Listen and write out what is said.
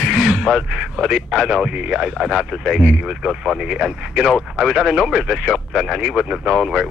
But I know I'd have to say he was good funny. And, you know, I was at a number of his shows, and he wouldn't have known where.